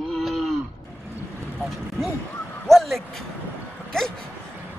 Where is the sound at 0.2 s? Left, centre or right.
Centre.